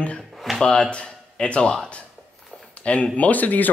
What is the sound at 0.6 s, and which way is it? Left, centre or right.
Speech, centre.